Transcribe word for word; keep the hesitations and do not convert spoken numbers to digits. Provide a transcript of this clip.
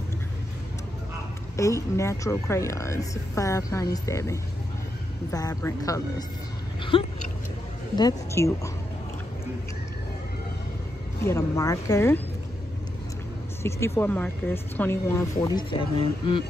Eight natural crayons, five ninety-seven. Vibrant colors. That's cute. You get a marker. sixty-four markers, twenty-one forty-seven.